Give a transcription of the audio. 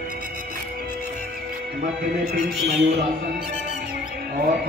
मध्य में पिंक मयूर आसन और।